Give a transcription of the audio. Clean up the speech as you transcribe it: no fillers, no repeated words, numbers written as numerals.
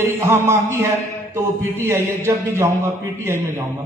मेरी कहाँ मांगी है तो वो पीटीआई है, जब भी जाऊंगा पीटीआई में जाऊंगा।